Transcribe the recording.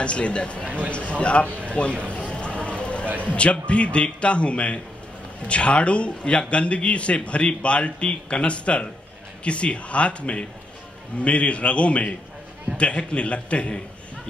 Translate that. आप poem. जब भी देखता हूं मैं झाड़ू या गंदगी से भरी बाल्टी कनस्तर किसी हाथ में, मेरी रगों में दहकने लगते हैं।